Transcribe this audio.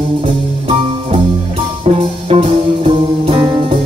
(no speech)